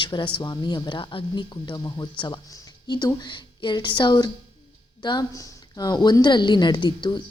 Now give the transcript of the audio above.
ಸ್ವಾಮಿಯವರ ಅಗ್ನಿಕುಂಡ ಮಹೋತ್ಸವ. ಇದು 2001ರಲ್ಲಿ ನಡೆದಿತ್ತು.